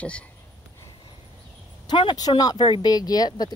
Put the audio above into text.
Turnips are not very big yet, but the